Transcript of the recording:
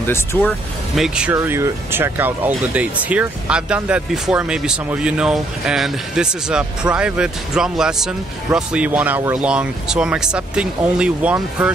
This tour. Make sure you check out all the dates here. I've done that before, maybe some of you know, and this is a private drum lesson, roughly 1 hour long. So I'm accepting only one person.